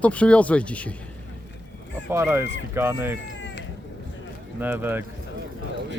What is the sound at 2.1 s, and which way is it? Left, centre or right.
Speech, centre.